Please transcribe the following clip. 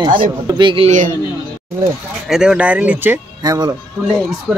अरे रुपये के लिए। এই দেখো, ডায়েরি লিখছে। হ্যাঁ, বলো।